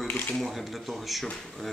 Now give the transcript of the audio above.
Допомоги для того, щоб